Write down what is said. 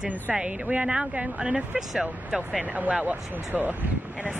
Insane. We are now going on an official dolphin and whale watching tour in a